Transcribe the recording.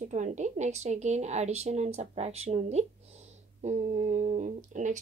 20. Next again addition and subtraction ఉంది. Next.